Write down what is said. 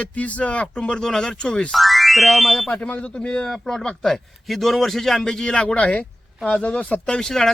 30 October 2024. तर माझ्या पाठीमागे जो तुम्ही प्लॉट बघताय, ही 2 वर्षाची आंब्याची लागवड आहे. जवळजवळ 2700 झाडांचा.